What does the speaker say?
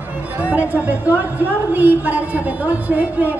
Para el Chapetó Jordi, para el Chapetó Chepe,